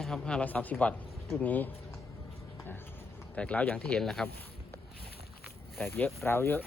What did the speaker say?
ครับ530 วัตต์จุดนี้ แตกร้าวอย่างที่เห็นแหละครับ แตกเยอะร้าวเยอะ